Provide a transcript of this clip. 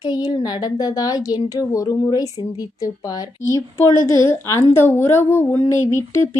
வாழ்க்கையில் நடந்ததா என்று ஒருமுறை சிந்தித்துப் பார். இப்பொழுது அந்த உறவு உன்னை விட்டு.